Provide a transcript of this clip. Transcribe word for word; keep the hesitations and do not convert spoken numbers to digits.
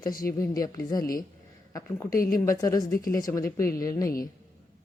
तशी भेंडी आपली झाली आहे. आपण कुठेही लिंबाचा रस देखील याच्यामध्ये पिळलेला नाही आहे.